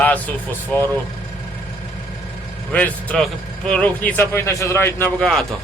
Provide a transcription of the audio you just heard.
Potasu, fosforu. Więc trochę próchnica powinna się zrobić na bogato.